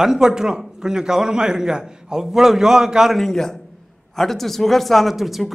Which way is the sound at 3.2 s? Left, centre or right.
Centre.